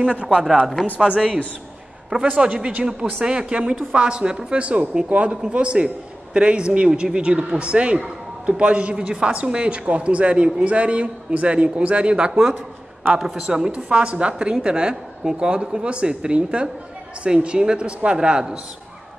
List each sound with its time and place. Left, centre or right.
0.0 s a man's voice: right
2.2 s a man's voice: right
12.3 s a woman's voice: centre
13.7 s a man's voice: right